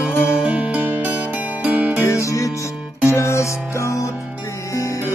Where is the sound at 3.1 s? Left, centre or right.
Left.